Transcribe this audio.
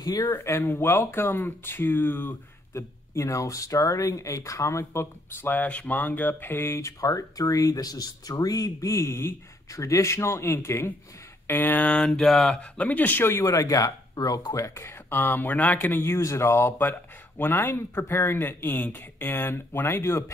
Here and welcome to the, starting a comic book slash manga page, part 3. This is 3B, traditional inking. And let me just show you what I got real quick. We're not going to use it all, but when I'm preparing to ink and when I do a